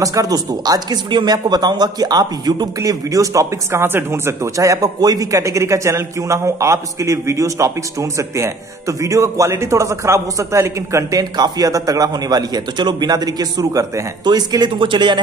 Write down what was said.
नमस्कार दोस्तों, आज की इस वीडियो में आपको बताऊंगा कि आप YouTube के लिए वीडियोस टॉपिक्स कहां से ढूंढ सकते हो। चाहे आपका कोई भी कैटेगरी का चैनल क्यों ना हो, आप इसके लिए वीडियोस टॉपिक्स ढूंढ सकते हैं। तो वीडियो का क्वालिटी थोड़ा सा खराब हो सकता है, लेकिन कंटेंट काफी ज्यादा तगड़ा होने वाली है। तो चलो बिना देरी के शुरू करते हैं। तो इसके लिए तुमको चले जाना।